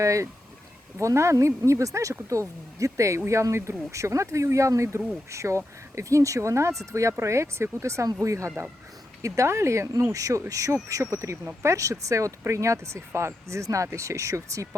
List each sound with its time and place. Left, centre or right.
0.0 s speech: right